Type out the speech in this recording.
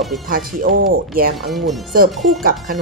พิทาชิโอ แยมองุ่น เสิร์ฟคู่กับขน